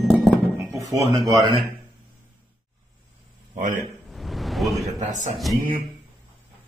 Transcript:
Vamos pro forno agora, né? Olha, o bolo já tá assadinho.